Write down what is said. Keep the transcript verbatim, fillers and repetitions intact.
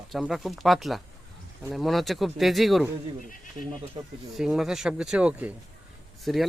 চামড়া খুব পাতলা, মানে মনে হচ্ছে খুব তেজি গরু। তেজি গরু, শিং মাথা সব কিছু। সিং মাথা সব কিছু ওকে। সিরিয়াল।